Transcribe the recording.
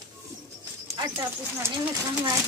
आटा पिसाने में काम आएगा।